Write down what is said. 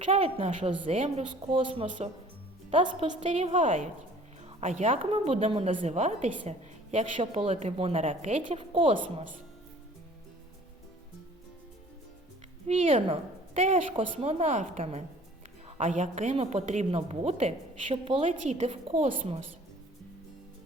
Вивчають нашу Землю з космосу та спостерігають. А як ми будемо називатися, якщо полетимо на ракеті в космос? Вірно, теж космонавтами. А якими потрібно бути, щоб полетіти в космос?